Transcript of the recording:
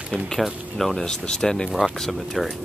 In Kent, known as the Standing Rock Cemetery.